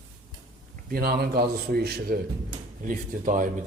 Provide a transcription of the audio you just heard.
Binanın qazı, suyu, işığı, lifti daimidir.